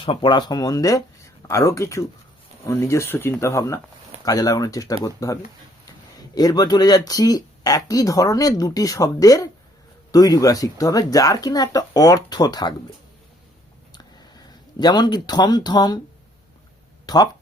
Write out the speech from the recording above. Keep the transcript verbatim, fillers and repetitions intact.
পড়া সম্বন্ধে আরও কিছু নিজস্ব চিন্তাভাবনা কাজে লাগানোর চেষ্টা করতে হবে। এরপর চলে যাচ্ছি, একই ধরনের দুটি শব্দের তৈরি করা শিখতে হবে, যার কিনা একটা অর্থ থাকবে। যেমন কি থম থম, থপ।